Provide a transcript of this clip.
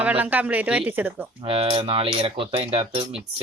വെള്ളം കംപ്ലീറ്റ് വറ്റിച്ചെടുക്കും. നാളികേരക്കൊത്ത് അതിന്റെ അകത്ത് മിക്സ്.